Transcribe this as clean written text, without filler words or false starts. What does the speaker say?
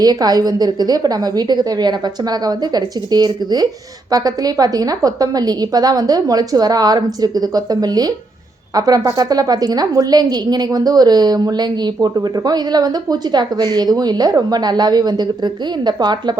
காய் வந்து இருக்குது. இப்போ நம்ம வீட்டுக்கு தேவையான பச்சை மிளகாய் வந்து கிடச்சிக்கிட்டே இருக்குது. பக்கத்துலேயே பார்த்தீங்கன்னா கொத்தமல்லி இப்போ தான் வந்து முளைச்சி வர ஆரம்பிச்சிருக்குது கொத்தமல்லி. அப்புறம் பக்கத்தில் பார்த்தீங்கன்னா முள்ளங்கி, இங்கனைக்கு வந்து ஒரு முள்ளங்கி போட்டு விட்டுருக்கோம். இதில் வந்து பூச்சி தாக்குதல் எதுவும் இல்லை, ரொம்ப நல்லாவே வந்துக்கிட்டு இருக்குது. இந்த பாட்டில்.